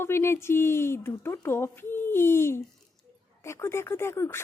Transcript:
এনেছি, দুটো টফি। দেখো দেখো দেখো।